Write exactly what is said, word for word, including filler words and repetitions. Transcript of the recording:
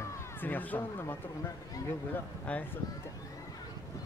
Цивилизованно, матур ғына юл буйлап Ай. Сығып китә.